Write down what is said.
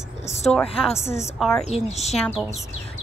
Storehouses are in shambles.